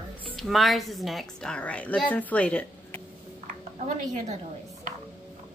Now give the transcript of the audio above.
Mars is next. All right, let's inflate it. I want to hear the noise.